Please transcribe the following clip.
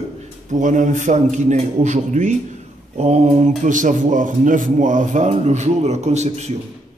Pour un enfant qui naît aujourd'hui, on peut savoir 9 mois avant le jour de la conception.